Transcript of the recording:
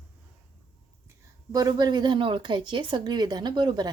बरोबर विधानं ओळखायची आहे, सगळी विधानं बरोबर आहेत.